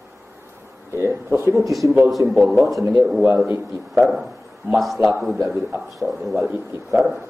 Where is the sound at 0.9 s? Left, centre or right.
Right.